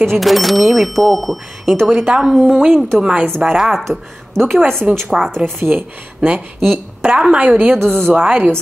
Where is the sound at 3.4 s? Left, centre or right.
Centre.